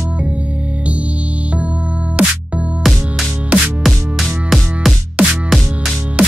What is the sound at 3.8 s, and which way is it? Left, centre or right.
Music, centre.